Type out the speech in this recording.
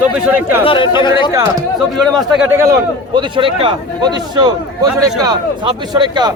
2400 টাকা, 2400 টাকা, 2400 মাছ টাকা টেকা লোন, 2500 টাকা, 2500, 2500 টাকা, 2600 টাকা।